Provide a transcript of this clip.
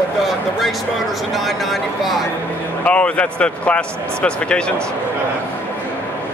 The race motor's a 995. Oh, that's the class specifications?